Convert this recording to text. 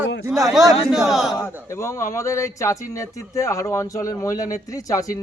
জিন্দাবাদ, জিন্দাবাদ। এবং আমাদের এই চাচির নেতৃত্বে, আরো অঞ্চলের মহিলা নেত্রী চাচির।